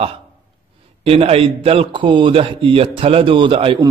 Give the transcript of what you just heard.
In ay dalkooda iyo taladooda ay u.